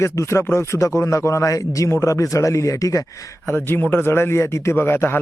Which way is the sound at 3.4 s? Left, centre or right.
Left.